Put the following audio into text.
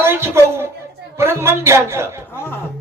चुकवू, पण मन ध्यान छ।